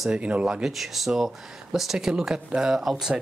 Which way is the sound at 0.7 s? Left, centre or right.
Centre.